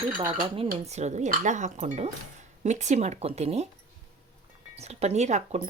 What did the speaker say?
ಬಾದಾಮಿ ನೆನೆಸಿರೋದು ಎಲ್ಲ ಹಾಕ್ಕೊಂಡು ಮಿಕ್ಸಿ ಮಾಡ್ಕೊತೀನಿ. ಸ್ವಲ್ಪ ನೀರು ಹಾಕ್ಕೊಂಡು.